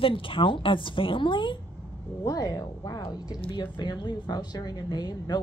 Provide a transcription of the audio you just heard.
Even count as family? What? Wow, you can be a family without sharing a name? No.